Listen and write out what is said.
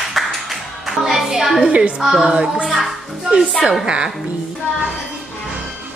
Here's Bugs. He's so happy.